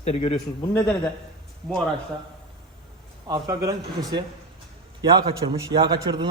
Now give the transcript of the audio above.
Görüyorsunuz. Bunun nedeni de bu araçta arka gren küpesi yağ kaçırmış. Yağ kaçırdığını